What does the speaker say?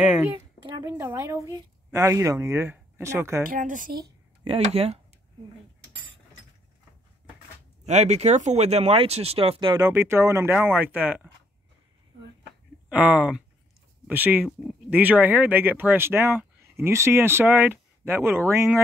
Here? Can I bring the light over here? No, you don't need it. It's okay. Can I just see? Yeah, you can. Hey, be careful with them lights and stuff, though. Don't be throwing them down like that. But see, these right here, they get pressed down. And you see inside that little ring right